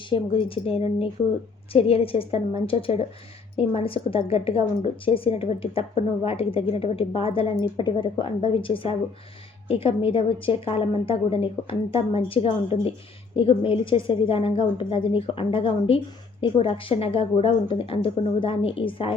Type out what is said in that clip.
విషయం గురించి నేను నీకు చర్యలు చేస్తాను. మంచో చెడు నీ మనసుకు తగ్గట్టుగా ఉండు. చేసినటువంటి తప్పును వాటికి తగినటువంటి బాధలన్నీ ఇప్పటి వరకు అనుభవించేశావు. ఇక మీద వచ్చే కాలమంతా కూడా నీకు అంత మంచిగా ఉంటుంది. నీకు మేలు చేసే విధానంగా ఉంటుంది. అది నీకు అండగా ఉండి నీకు రక్షణగా కూడా ఉంటుంది. అందుకు నువ్వు దాన్ని ఈ సాయి.